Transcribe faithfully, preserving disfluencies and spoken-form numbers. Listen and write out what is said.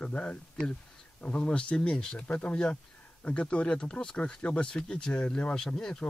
Да, теперь возможностей меньше. Поэтому я готовил ряд вопросов, которые хотел бы осветить для вашего мнения.